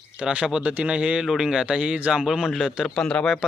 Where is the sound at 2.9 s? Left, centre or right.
Centre.